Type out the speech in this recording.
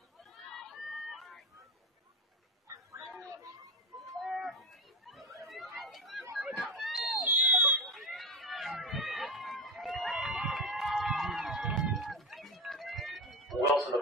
Wilson.